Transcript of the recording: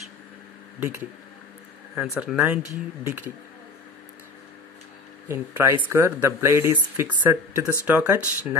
Degree. Answer 90 degree. In trisquare, the blade is fixed to the stock at